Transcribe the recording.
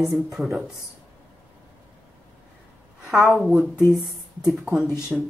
Products. How would this deep condition